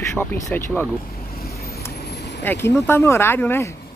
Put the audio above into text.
Shopping Sete Lagoas. É que não tá no horário, né?